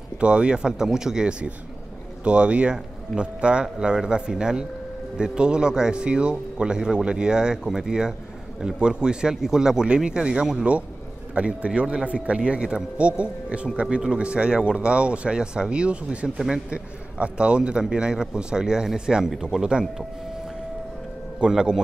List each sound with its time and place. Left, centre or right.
0.2 s a man's voice: centre
21.4 s a man's voice: centre